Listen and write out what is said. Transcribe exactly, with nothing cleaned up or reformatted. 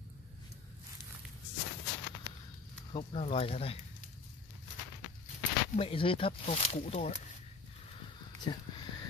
Gốc nó lòi ra đây. Bệ dưới thấp to cũ to đấy.